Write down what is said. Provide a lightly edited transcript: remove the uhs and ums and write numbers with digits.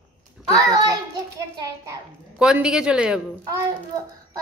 কোন দিকে চলে যাব?